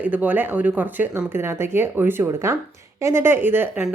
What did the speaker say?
ഇതുപോലെ ഒരു കുറച്ച് നമുക്കിതിനകത്തേക്ക് ഒഴിച്ചു കൊടുക്കാം. എന്നിട്ട് ഇത് രണ്ട്